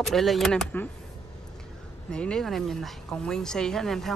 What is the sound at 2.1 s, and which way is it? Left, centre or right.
Speech, centre.